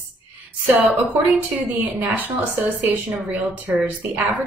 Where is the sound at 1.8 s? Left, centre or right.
Right.